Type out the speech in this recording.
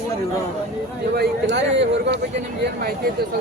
ಇವ ಈ ಕಿಲಾರಿ ಹೋರಿಗಳ ಬಗ್ಗೆ ನಿಮ್ಗೆ ಏನು ಮಾಹಿತಿ ಐತೆ? ಸ್ವಲ್ಪ.